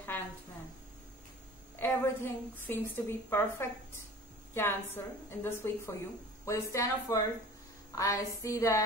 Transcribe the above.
Hanged Man. Everything seems to be perfect, Cancer, in this week for you. With the Ten of Earth, I see that.